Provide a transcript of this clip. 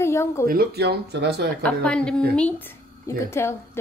Young goat. It looked young, so that's why I cut it up. Up on the meat, you could tell.